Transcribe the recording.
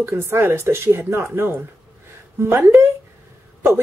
Luke and Silas that she had not known. Monday? But we